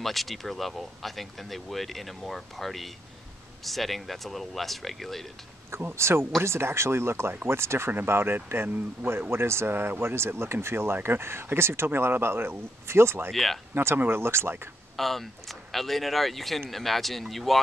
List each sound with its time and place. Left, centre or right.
0.0 s speech: centre
5.9 s speech: right
7.9 s speech: right
9.3 s speech: right
13.3 s speech: centre
13.7 s speech: right
15.0 s speech: centre